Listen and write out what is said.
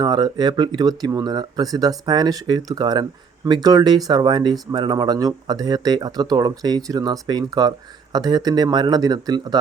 April 23-ന് പ്രസിദ്ധ Spanish എഴുത്തുകാരൻ Miguel D സർവാന്റീസ് മരണമടഞ്ഞു. അദ്ദേഹത്തെ അത്രത്തോളം സ്നേഹിച്ചിരുന്ന സ്പെയിൻകാർ അദ്ദേഹത്തിന്റെ മരണദിനത്തിൽ,